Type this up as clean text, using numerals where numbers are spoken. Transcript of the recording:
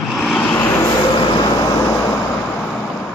(no speech)